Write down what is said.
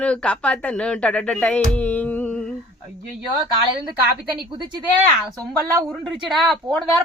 காப்பாத்தணும். டடடடை. ஐயோ, காலையில இருந்து காப்பி தண்ணி குதிச்சுதே, சொம்பெல்லாம் உருண்டுருச்சுடா. போன வேற.